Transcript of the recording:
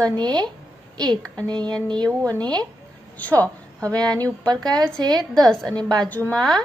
અને 1 અને અહીંયા 90 અને 6. હવે આની ઉપર કયો છે? 10 અને બાજુમાં.